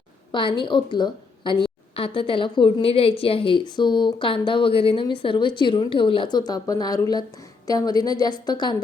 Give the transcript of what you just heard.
पाणी ओतलं आणि आता त्याला फोडणी द्यायची आहे. सो कांदा वगैरे ना मी सर्व चिरून ठेवलाच होता, पण आरूला त्यामध्ये ना जास्त कांदा.